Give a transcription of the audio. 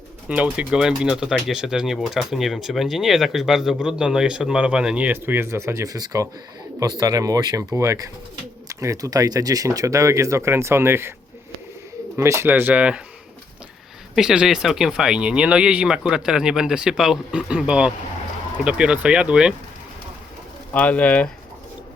No u tych gołębi, no to tak jeszcze też nie było czasu, nie wiem, czy będzie. Nie jest jakoś bardzo brudno, no jeszcze odmalowane nie jest, tu jest w zasadzie wszystko po staremu, 8 półek. Tutaj te 10 siodełek jest dokręconych. Myślę, że jest całkiem fajnie. Nie no, jeździm akurat teraz nie będę sypał, bo dopiero co jadły, ale.